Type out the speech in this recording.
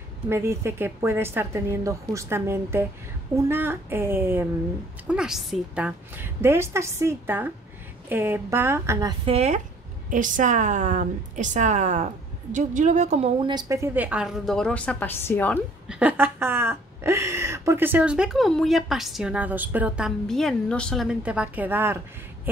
Me dice que puede estar teniendo justamente una cita. De esta cita va a nacer esa yo lo veo como una especie de ardorosa pasión, porque se os ve como muy apasionados, pero también no solamente va a quedar